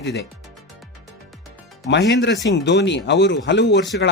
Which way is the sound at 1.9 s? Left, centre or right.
Left.